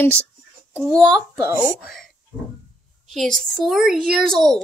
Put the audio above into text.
Name's Guapo. He is 4 years old.